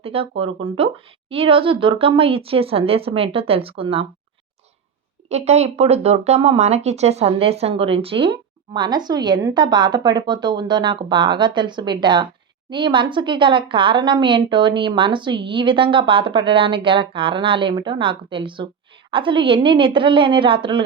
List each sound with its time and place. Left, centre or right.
0.0 s speech: right
5.3 s speech: right